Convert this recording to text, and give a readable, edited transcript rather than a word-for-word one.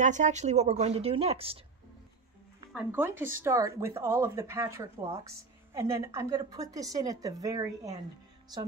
That's actually what we're going to do next. I'm going to start with all of the patchwork blocks, and then I'm going to put this in at the very end. So I'm